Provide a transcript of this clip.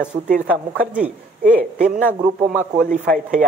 સુતીર્થા મુખર્જી એ તેમના ગ્રુપોમાં ક્વોલિફાય થયા.